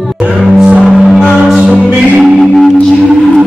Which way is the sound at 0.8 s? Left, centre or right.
Centre.